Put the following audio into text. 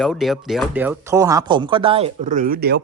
ยวโทรหาผมก็ได้ หรือเดี๋ยว